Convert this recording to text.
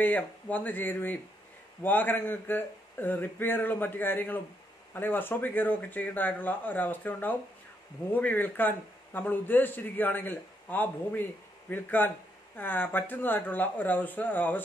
വ്യയം വന്നു ചേരുകയും വാഹനങ്ങൾക്ക് റിപ്പയറുകളും മറ്റു കാര്യങ്ങളും അല്ലെങ്കിൽ വർക്ക്ഷോപ്പിൽ കയറുകയൊക്കെ ചെയ്യേണ്ടതായിട്ടുള്ള ഒരവസ്ഥയുണ്ടാവും. ഭൂമി വിൽക്കാൻ നമ്മൾ ഉദ്ദേശിച്ചിരിക്കുകയാണെങ്കിൽ ആ ഭൂമി വിൽക്കാൻ പറ്റുന്നതായിട്ടുള്ള ഒരവസ്ഥ.